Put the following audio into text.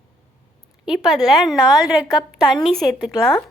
இப்போ அதில் 4.5 கப் தண்ணி சேர்த்துக்கலாம்.